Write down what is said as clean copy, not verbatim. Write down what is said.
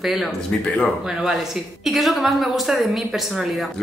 Pelo. Es mi pelo. Bueno, vale, sí. ¿Y qué es lo que más me gusta de mi personalidad?